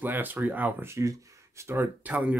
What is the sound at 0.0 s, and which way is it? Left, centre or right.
Speech, right.